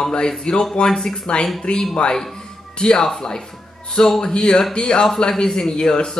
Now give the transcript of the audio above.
Formula is 0.693 by T half life. So here T half life is in years.